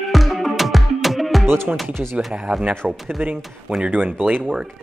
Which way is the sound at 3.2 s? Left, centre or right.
Right.